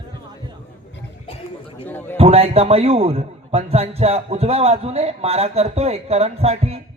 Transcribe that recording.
पुन्हा एकदा मयूर पंचांच्या उजव्या बाजूने मारा करतोय करणसाठी.